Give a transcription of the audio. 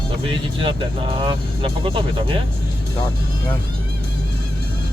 No wy jedziecie na pogotowie tam, nie? Tak. Tak.